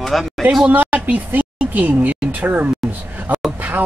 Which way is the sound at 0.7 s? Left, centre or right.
Right.